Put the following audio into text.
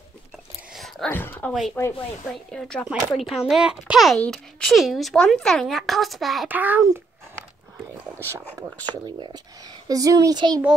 Oh, wait, wait, wait, wait. I dropped my £30 there. Paid. Choose one thing that costs £30. The shop works really weird. The Zoomy table.